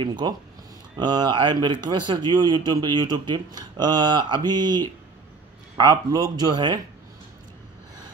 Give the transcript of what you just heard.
को I am requested you YouTube team, अभी आप लोग जो है।